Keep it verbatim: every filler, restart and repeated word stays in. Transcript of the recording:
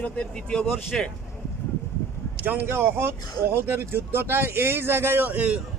দ্বিতীয় বর্ষে জঙ্গে ওহদ, ওহদের যুদ্ধটা এই জায়গায়।